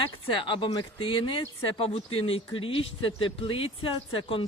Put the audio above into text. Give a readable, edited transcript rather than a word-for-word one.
Це абамектини, це павутинний кліщ, це теплиця, це.